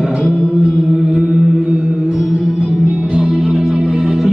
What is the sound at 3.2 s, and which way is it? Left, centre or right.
Music, right.